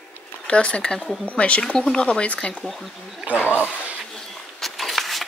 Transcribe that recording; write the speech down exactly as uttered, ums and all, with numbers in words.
Da ist dann kein Kuchen. Guck mal, hier steht Kuchen drauf, aber hier ist kein Kuchen. Darauf.